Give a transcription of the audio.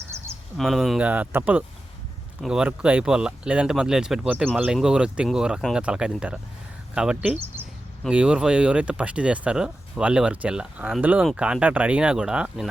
మనం ఇంకా తప్పదు, ఇంకా వర్క్ అయిపోవాల. లేదంటే మధ్యలో విడిచిపెట్టిపోతే మళ్ళీ ఇంకొకరు వస్తే ఇంకొక రకంగా తలకాయ తింటారు. కాబట్టి ఇంక ఎవరైతే ఫస్ట్ చేస్తారో వాళ్ళే వర్క్ చేయాలి. అందులో కాంట్రాక్టర్ అడిగినా కూడా నేను.